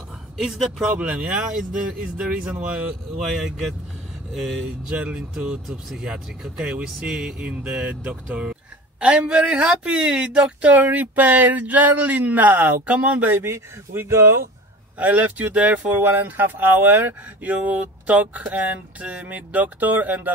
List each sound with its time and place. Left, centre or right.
0.4 s speech: centre
0.9 s speech: right
3.2 s speech: centre
4.6 s speech: centre
13.3 s speech: right
15.0 s speech: right